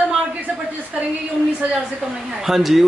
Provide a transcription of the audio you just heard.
Market से purchase करेंगे ये 19,000 से कम नहीं आएगा। हाँ जी।